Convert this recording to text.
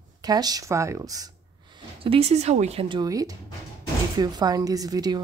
Cache files. So this is how we can do it. If you find this video